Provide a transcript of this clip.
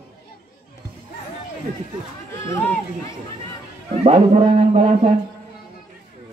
Kembali serangan balasan.